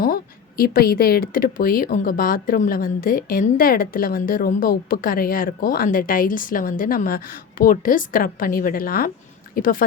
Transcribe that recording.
இப்போ இதை எடுத்துகிட்டு போய் உங்கள் பாத்ரூமில் வந்து எந்த இடத்துல வந்து ரொம்ப உப்பு கரையாக இருக்கோ அந்த டைல்ஸில் வந்து நம்ம போட்டு ஸ்க்ரப் பண்ணி விடலாம். இப்போ.